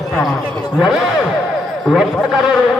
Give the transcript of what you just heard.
వచ్చకరు.